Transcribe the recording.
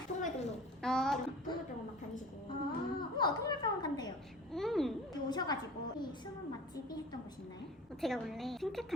동물등록. 동물병원 막 다니시고. 아, 우와, 동물병원 간대요. 여기 오셔가지고 이 숨은 맛집이 했던 곳이 있나요? 제가 원래 생태탕.